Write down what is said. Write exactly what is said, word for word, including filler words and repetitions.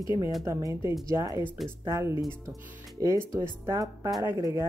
Que inmediatamente ya esto está listo. Esto está para agregar.